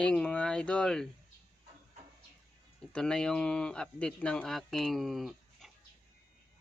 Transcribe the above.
Mga idol. Ito na yung update ng aking.